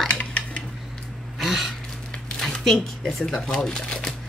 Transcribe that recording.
I think this is the polygel.